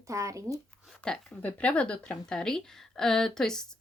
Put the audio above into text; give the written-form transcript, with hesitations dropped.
Tari. Tak, wyprawa do Tramtari. To jest